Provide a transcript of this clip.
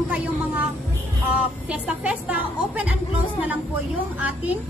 Kayong mga fiesta-festa, open and close na lang po yung ating